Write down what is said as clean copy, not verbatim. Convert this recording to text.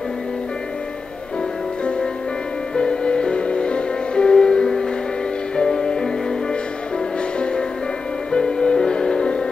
(no speech)